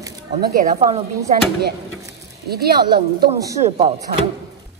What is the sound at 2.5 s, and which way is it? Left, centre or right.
Speech, right.